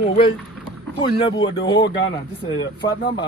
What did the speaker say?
Wei wonya bi wɔ the whole Ghana gye sɛ yɛ fa number.